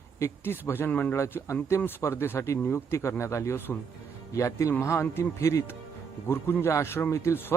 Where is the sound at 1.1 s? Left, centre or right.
Left.